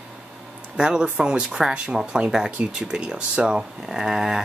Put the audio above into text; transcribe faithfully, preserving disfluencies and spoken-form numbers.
That other phone was crashing while playing back YouTube videos, so, eh.